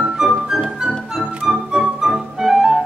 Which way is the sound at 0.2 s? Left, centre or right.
Centre.